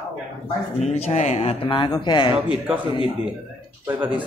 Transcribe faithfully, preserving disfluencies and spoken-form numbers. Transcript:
ไม่ใช่อาตมาก็แค่ เราผิดก็คือผิดดิไปปฏิ